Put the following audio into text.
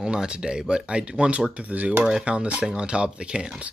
Well, not today, but I once worked at the zoo where I found this thing on top of the cans.